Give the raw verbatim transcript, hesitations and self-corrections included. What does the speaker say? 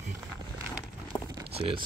So it's